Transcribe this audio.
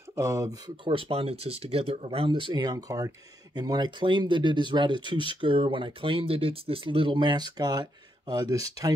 of correspondences together around this Aeon card. And when I claim that it is Ratatoskr, when I claim that it's this little mascot, this